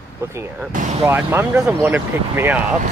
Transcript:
looking at. Right, Mum doesn't want to pick me up.